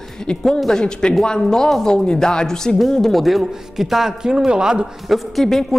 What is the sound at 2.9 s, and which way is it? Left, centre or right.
A man's voice, centre.